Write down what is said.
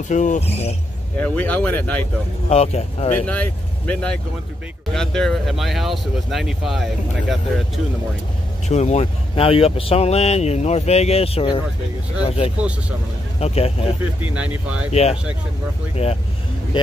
Through? Yeah. Yeah, I went at night though. Oh, okay. All right. Midnight going through Baker. Got there at my house, it was 95 when I got there at 2 in the morning. 2 in the morning. Now you up at Summerlin? You in North Vegas or? Yeah, North Vegas. North Vegas. Close to Summerlin. Okay. Yeah. 250, 95 intersection roughly. Yeah.